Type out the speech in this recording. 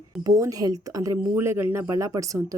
Bone health ಅಂದರೆ ಮೂಳೆಗಳನ್ನ ಬಲಪಡಿಸುವಂಥದ್ದು.